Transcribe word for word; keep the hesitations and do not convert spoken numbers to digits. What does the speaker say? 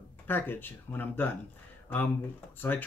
package when I'm done. Um, so I